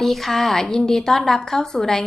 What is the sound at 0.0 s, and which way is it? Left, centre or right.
A woman's voice, centre.